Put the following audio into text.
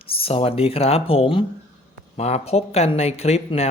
สวัสดีครับผม มาพบกันในคลิปแน